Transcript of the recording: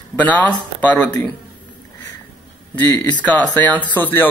बनास, पार्वती। जी इसका सही आंसर सोच लिया।